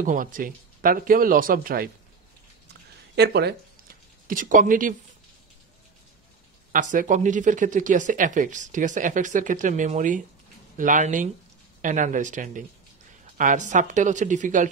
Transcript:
ঘুমাচ্ছে, তার কি হবে? Loss of drive. এরপরে কিছু কগনিটিভ আছে। কগনিটিভের ক্ষেত্রে কি আছে? এফেক্টস, ঠিক আছে। এফেক্টসের ক্ষেত্রে memory, learning and understanding. R subtle হচ্ছে ডিফিকাল্ট।